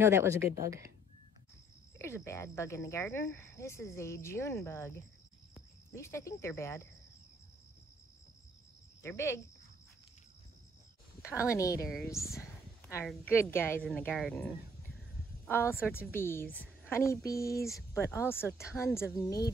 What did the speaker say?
No, that was a good bug. Here's a bad bug in the garden. This is a June bug. At least I think they're bad. They're big. Pollinators are good guys in the garden. All sorts of bees, honey bees, but also tons of native.